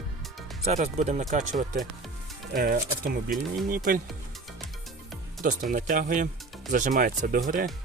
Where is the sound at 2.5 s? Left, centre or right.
Right.